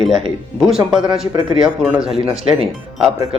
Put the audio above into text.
गेले आहेत. भूसंपादनाची प्रक्रिया पूर्ण झाली नसल्याने हा प्रकल्प.